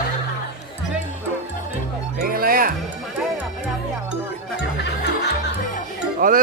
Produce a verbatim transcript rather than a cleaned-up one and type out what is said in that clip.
เพลงอะไรอ่ะ เอาเลย.